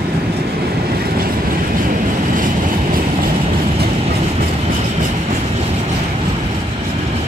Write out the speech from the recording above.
(no speech)